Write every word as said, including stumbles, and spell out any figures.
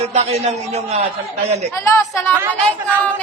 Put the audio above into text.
Salita kayo ng inyong uh, dialect. Hello, assalamualaikum.